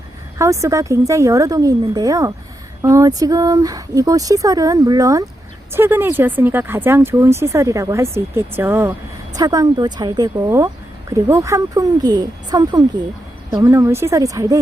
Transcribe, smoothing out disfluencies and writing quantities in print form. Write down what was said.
하우스가 굉장히 여러 동이 있는데요. 지금 이곳 시설은 물론 최근에 지었으니까 가장 좋은 시설이라고 할 수 있겠죠. 차광도 잘 되고 그리고 환풍기, 선풍기 너무너무 시설이 잘 되어